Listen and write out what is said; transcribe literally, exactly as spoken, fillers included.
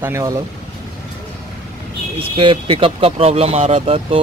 बताने वाला हूँ। इस पे पिकअप का प्रॉब्लम आ रहा था तो।